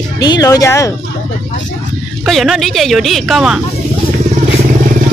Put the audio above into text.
Đi lô giờ. Có giờ nó đi chơi vừa đi con mà.